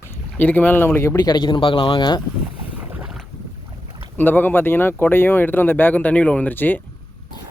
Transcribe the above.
இதுக்கு மேலே நம்மளுக்கு எப்படி கிடைக்குதுன்னு பார்க்கலாம் வாங்க. இந்த பக்கம் பார்த்தீங்கன்னா கொடையும் எடுத்துகிட்டு வந்த பேக்கும் தண்ணிக்குள்ளே விழுந்துருச்சு.